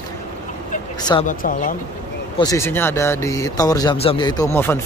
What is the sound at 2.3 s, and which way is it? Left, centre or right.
A man's voice, centre.